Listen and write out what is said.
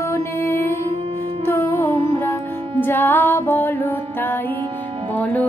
তোমরা যা বলো তাই বলো।